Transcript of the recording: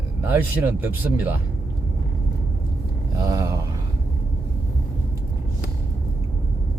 날씨는 덥습니다. 아.